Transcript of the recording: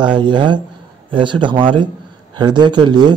है। यह एसिड हमारे हृदय के लिए।